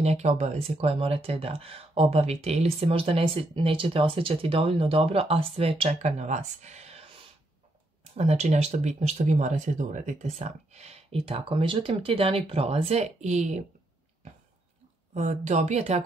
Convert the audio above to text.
Neke obaveze koje morate da obavite ili se možda nećete osjećati dovoljno dobro, a sve čeka na vas. Znači nešto bitno što vi morate da uradite sami. I tako. Međutim, ti dani prolaze i dobijate, ako